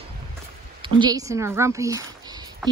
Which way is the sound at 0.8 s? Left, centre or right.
Centre.